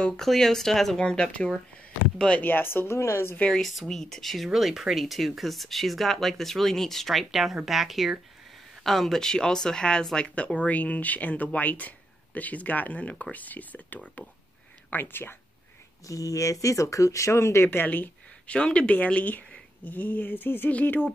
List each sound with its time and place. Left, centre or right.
0.2 s speech: centre
1.0 s speech: centre
2.4 s speech: left
3.0 s a woman's voice: left
3.6 s speech: centre; by 13.9 s left
14.9 s speech: left
16.1 s speech: left
17.6 s speech: left
18.5 s speech: left
20.7 s speech: left